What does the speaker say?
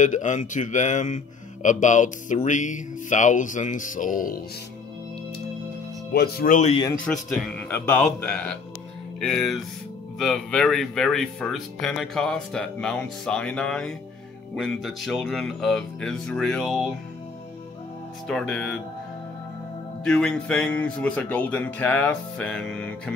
Unto them about 3,000 souls. What's really interesting about that is the very, very first Pentecost at Mount Sinai, when the children of Israel started doing things with a golden calf and